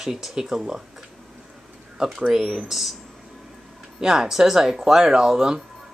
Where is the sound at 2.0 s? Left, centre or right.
Centre.